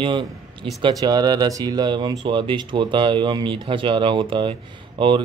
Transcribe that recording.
इसका चारा रसीला एवं स्वादिष्ट होता है एवं मीठा चारा होता है। और।